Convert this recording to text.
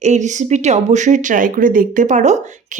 এই রেসিপিটি অবশ্যই ট্রাই করে দেখতে পারো।